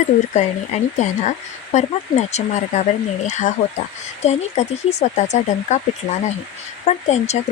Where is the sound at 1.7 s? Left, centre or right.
Left.